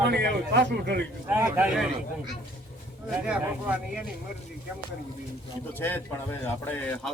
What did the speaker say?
પાછું ઢળી ગયું. ભગવાન એની મરજી, કેમ કરવી? એ તો છે જ, પણ હવે આપણે.